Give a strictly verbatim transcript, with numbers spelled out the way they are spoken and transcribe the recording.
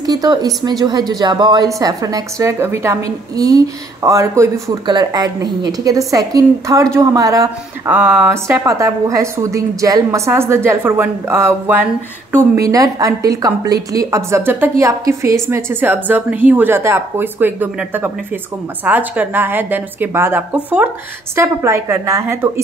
की। तो इसमें जो है jojoba oil, saffron extract, vitamin E और कोई भी food colour add नहीं है, ठीक है। तो सेकंड थर्ड जो हमारा स्टेप आता है वो है soothing gel. Massage the gel for one one two minute until completely absorb. जब तक ये आपके फेस में अच्छे से ऑब्जर्व नहीं हो जाता है, आपको इसको एक दो मिनट तक अपने फेस को मसाज करना है। Then उसके बाद आपको fourth step apply करना है। तो।